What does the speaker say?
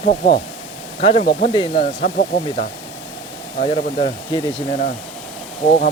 폭포, 가장 높은 데 있는 산폭포입니다. 여러분들 기회 되시면은 꼭.